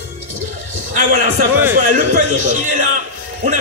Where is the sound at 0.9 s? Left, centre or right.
Right.